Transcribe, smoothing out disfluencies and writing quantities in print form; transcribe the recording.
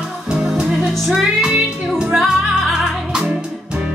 To treat you right.